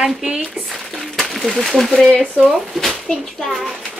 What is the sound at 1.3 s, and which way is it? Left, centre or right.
Speech, centre.